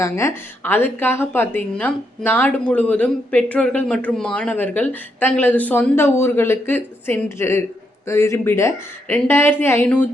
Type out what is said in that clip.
அதுக்காக பார்த்தீங்கன்னா நாடு முழுவதும் பெற்றோர்கள் மற்றும் மாணவர்கள் தங்களது சொந்த ஊர்களுக்கு சென்று திரும்பிட 2500.